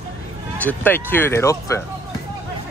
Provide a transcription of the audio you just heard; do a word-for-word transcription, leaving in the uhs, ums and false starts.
じゅう対きゅうでろっぷん。